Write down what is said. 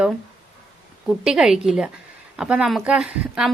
കുട്ടി കഴിക്കില്ല. അപ്പം നമുക്ക്.